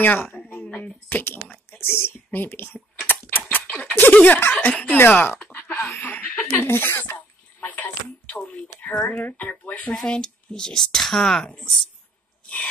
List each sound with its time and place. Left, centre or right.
0.0 s a woman's voice: left
0.7 s a sound: centre
1.7 s a woman's voice: left
3.1 s typing: left
3.9 s speech: left
5.4 s a sound: left
9.8 s speech: centre